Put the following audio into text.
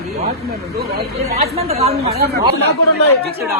Watchman కాదు మేము అడగాల్సింది. మాకు కూడా ఉన్నాయి.